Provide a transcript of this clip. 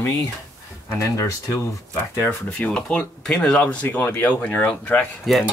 Me, and then there's two back there for the fuel. The pin is obviously going to be out when you're out on track. Yeah.